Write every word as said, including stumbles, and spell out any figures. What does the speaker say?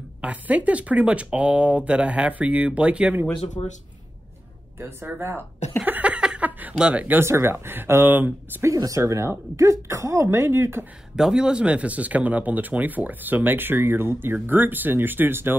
I think that's pretty much all that I have for you. Blake, you have any wisdom for us? Go serve out. Love it. Go serve out. Um, speaking of serving out, good call, man. You Bellevue Loves Memphis is coming up on the twenty-fourth. So make sure your, your groups and your students know.